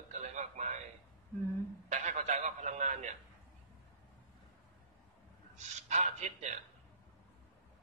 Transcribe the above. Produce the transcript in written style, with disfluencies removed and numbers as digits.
อะไรมากมาย แต่ให้เข้าใจว่าพลังงานเนี่ย พระอาทิตย์เนี่ย